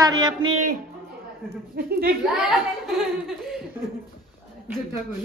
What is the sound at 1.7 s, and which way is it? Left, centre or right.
Speech, right.